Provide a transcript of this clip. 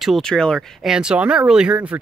tool trailer, and so I'm not really hurting for